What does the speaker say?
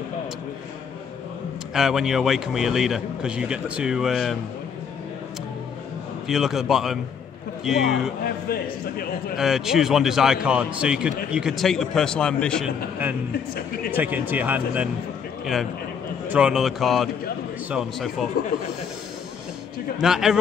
When you awaken with your leader, because you get to, if you look at the bottom, you choose one desire card. So you could take the personal ambition and take it into your hand, and then, you know, draw another card, so on and so forth. Now everyone.